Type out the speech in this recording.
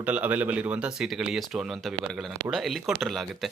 Total available ಇರುವಂತಹ ಸೀಟ್ಗಳು ಎಷ್ಟು ಅನ್ನುವಂಥ ವಿವರಗಳನ್ನು ಕೂಡ ಇಲ್ಲಿ ಕೊಟ್ಟಿರಲಾಗುತ್ತೆ.